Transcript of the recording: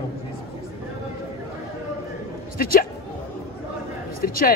Встречай! Встречай!